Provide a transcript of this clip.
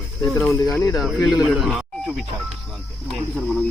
ఎకరా ఉంది కానీ ఇక్కడ ఫీల్డ్ చూపించాల్సి వస్తుంది అంతే.